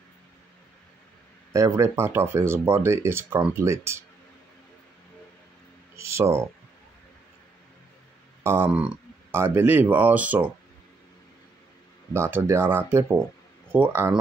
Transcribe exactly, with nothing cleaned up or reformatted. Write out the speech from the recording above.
Every part of his body is complete. So, um, I believe also that there are people who are not.